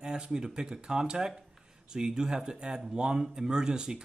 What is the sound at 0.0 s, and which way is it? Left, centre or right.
Speech, right.